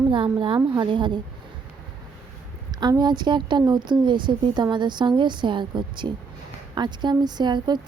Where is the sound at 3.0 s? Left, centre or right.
Right.